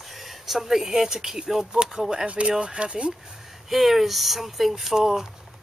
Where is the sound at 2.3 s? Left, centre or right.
Right.